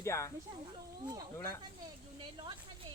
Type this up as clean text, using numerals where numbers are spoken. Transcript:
ยา ไม่ใช่ รู้แล้ว ท่านเอกอยู่ในรถท่านเอก